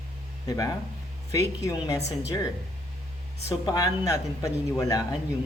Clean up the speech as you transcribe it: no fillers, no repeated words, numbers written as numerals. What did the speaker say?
'Di ba? Fake yung messenger. So paano natin paniniwalaan yung